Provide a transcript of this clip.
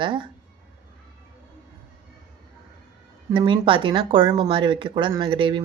இந்த மீன் பார்த்திங்கன்னா குழம்பு மாதிரி வைக்கக்கூடாது, இந்த மாதிரி கிரேவி.